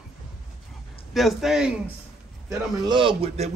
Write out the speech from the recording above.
There's things that I'm in love with that